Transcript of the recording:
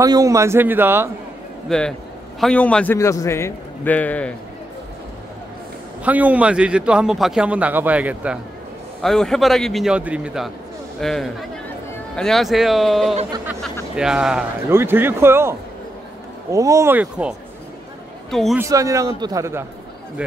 황용 만세입니다. 네. 황용 만세입니다, 선생님. 네. 황용 만세. 이제 또 한번 밖에 한번 나가봐야겠다. 아유, 해바라기 미녀들입니다. 네. 안녕하세요. 야, 여기 되게 커요. 어마어마하게 커. 또 울산이랑은 또 다르다. 네.